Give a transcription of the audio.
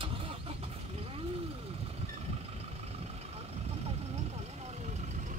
ต้องไปทางนู้นก่อนแน่นอนเลย